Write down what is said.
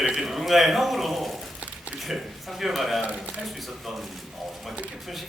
이렇게 누군가의 형으로 이렇게 3개월가량 살 수 있었던 정말 뜻깊은 시간.